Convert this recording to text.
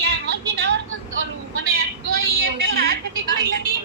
આ મશીન આવડતું જ ઓલું મને તોય એ પેલા હાથેથી કરી લેતી.